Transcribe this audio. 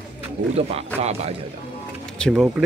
好多白花擺就。全部嗰啲。